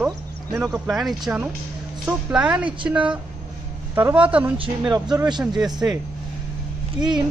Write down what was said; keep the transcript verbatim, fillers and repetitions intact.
నేను ఒక ప్లాన్ ఇచ్చాను. సో ప్లాన్ ఇచ్చిన తర్వాత నుంచి మీరు అబ్జర్వేషన్ చేస్తే ఈ.